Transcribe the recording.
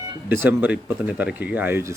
December 20ನೇ ತಾರೀಕಿಗೆ ಆಯೋಜಿಸಲಾಗಿದೆ.